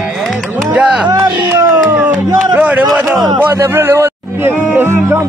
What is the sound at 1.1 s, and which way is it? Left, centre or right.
Speech, right.